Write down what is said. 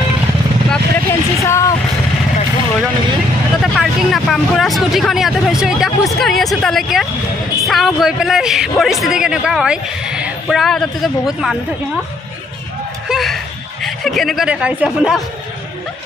বাপৰে, ফেঞ্চি চাওক। তাতে পাৰ্কিং নাপাম। পূৰা স্কুটিখন ইয়াতে থৈছোঁ, এতিয়া খোজকাঢ়ি আছোঁ তালৈকে। চাওঁ গৈ পেলাই পৰিস্থিতি কেনেকুৱা হয়। পূৰা তাতেতো বহুত মানুহ থাকে ন। কেনেকুৱা দেখাইছে আপোনাক?